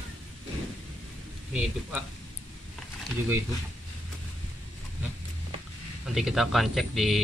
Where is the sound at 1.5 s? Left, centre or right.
Centre.